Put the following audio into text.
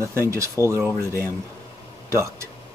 The thing just folded over the damn duct.